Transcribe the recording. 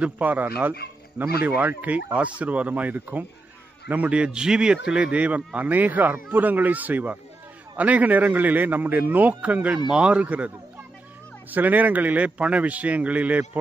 இருப்பாரானால் நம்முடைய வாழ்க்கை ஆசீர்வாதமாக இருக்கும். நம்முடைய ஜீவியத்திலே தேவன் அநேக அற்புதங்களை செய்வார். அநேக நேரங்களிலே நம்முடைய நோக்கங்கள் மாறுகிறது. சில நேரங்களிலே பண விஷயங்களிலே,